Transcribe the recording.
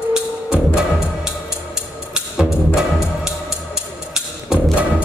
(no speech)